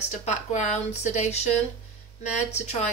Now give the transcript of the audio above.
A background sedation med to try.